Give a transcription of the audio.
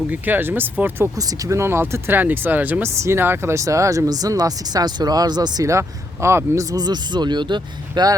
Bugünkü aracımız Ford Focus 2016 Trend X aracımız. Yine arkadaşlar, aracımızın lastik sensörü arızasıyla abimiz huzursuz oluyordu. Ve